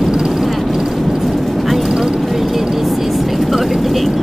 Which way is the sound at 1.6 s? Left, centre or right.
Centre.